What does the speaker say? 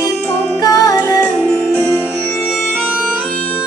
Pookalam.